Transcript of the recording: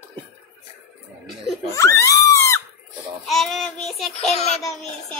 अरे अभी इसे खेलने दो, अभी इसे।